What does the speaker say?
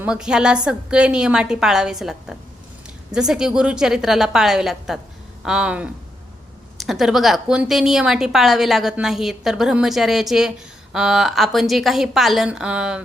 मग ह्याला सगळे नियमाटी पाळावेच लागतात, जसं की गुरुचरित्राला पाळावे लागतात. तर बघा, कोणते नियमाटी पाळावे लागत नाहीत? तर ब्रह्मचर्याचे आपण जे काही पालन.